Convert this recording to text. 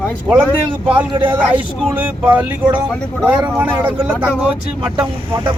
குழந்தைகளுக்கு பால் கிடையாது. ஹைஸ்கூலு, பள்ளிக்கூடம், உயரமான இடங்கள்ல தங்க வச்சு மட்டம்.